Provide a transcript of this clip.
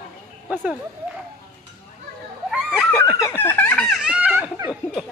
Faster.